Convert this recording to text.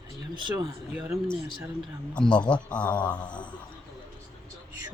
염수 여름에 사람들 안 먹어. 안 먹어? 아.